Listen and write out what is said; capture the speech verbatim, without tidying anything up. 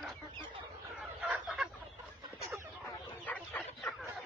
(no speech)